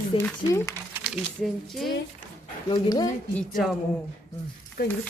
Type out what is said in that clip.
2cm, 2cm, 여기는 2.5. 그러니까 이렇게.